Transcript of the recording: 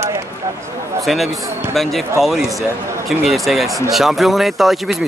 Bu sene biz bence favoriyiz ya. Kim gelirse gelsin. Şampiyonluğun en iddialı ekibi biz miyiz?